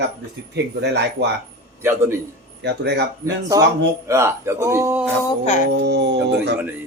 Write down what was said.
ครับเดี๋ยวสิเพ่งตัวได้หลายกว่า เจ้าตัวนี้ เดี๋ยวตัวได้ครับ126 เออเจ้าตัวนี้ ครับโอ้ ค่ะ เจ้าตัวนี้ ครับ มันนี่